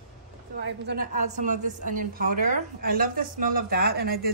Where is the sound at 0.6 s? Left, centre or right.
Right.